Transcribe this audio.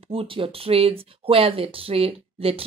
put your trades where the trade